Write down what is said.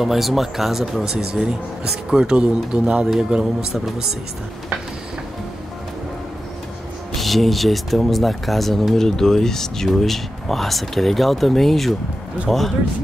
Mais uma casa pra vocês verem. Por isso que cortou do nada e agora eu vou mostrar pra vocês, tá? Gente, já estamos na casa número 2 de hoje. Nossa, que legal também, Ju. Ó.